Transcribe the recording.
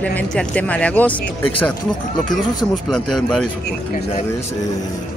Simplemente al tema de agosto. Exacto, lo que nosotros hemos planteado en varias oportunidades,